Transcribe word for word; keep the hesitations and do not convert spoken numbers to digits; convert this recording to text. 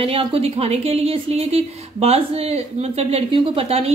मैंने आपको दिखाने के लिए इसलिए कि बाज़ मतलब लड़कियों को पता नहीं।